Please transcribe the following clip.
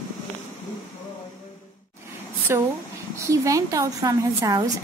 So he went out from his house.